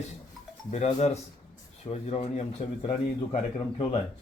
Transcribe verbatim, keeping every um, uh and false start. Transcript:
बिरादार शिवाजीरावांनी, आमच्या मित्रांनी जो कार्यक्रम ठेवला आहे.